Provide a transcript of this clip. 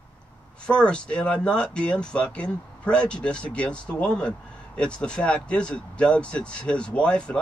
First, and I'm not being fucking prejudiced against the woman. It's the fact is that Doug's, it's his wife, and